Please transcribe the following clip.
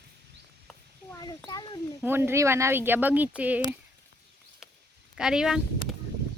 હું ને રીવાન આવી ગયા બગીચે. કા રીવાન?